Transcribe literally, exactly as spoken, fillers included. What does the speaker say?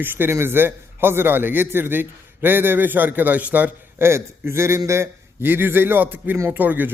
Müşterimize hazır hale getirdik. R D beş arkadaşlar. Evet, üzerinde yedi yüz elli wattlık bir motor gücü.